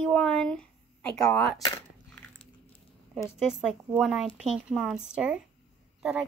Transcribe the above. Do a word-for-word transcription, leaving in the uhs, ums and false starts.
One I got. There's this like one-eyed pink monster that I